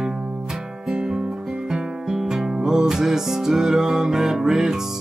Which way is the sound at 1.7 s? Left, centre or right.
Centre.